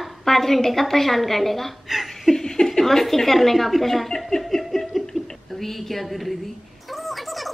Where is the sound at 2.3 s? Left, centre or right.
Left.